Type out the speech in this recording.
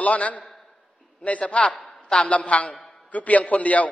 ลอฮ์นั้น ในสภาพตามลำพังคือเพียงคนเดียว